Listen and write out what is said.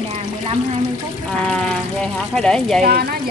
Nè, 15 20 phút. À vậy hả? Phải để vậy. Cho nó.